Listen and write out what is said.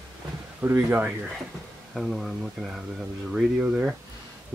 What do we got here? I don't know what I'm looking at. There's a radio there.